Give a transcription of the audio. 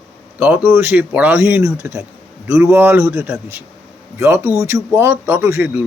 তত সে পরাধীন হতে থাকে, দুর্বল হতে থাকে। সে যত উঁচু পদ তত সে দুর্বল।